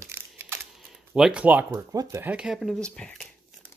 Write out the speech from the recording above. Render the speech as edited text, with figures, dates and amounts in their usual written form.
Like clockwork. What the heck happened to this pack?